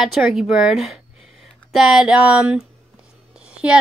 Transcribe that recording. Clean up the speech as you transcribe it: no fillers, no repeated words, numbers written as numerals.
Turkey bird that he has.